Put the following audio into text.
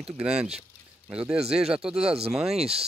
Muito grande. Mas eu desejo a todas as mães.